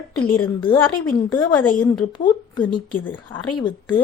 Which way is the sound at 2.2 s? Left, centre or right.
Centre.